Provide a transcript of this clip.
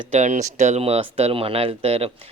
पर्यटन स्थल म्हणाल तर.